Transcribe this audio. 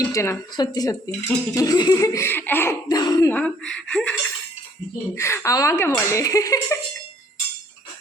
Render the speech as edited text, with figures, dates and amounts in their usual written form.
কিপটে না, সত্যি সত্যি একদম না, আমাকে বলে।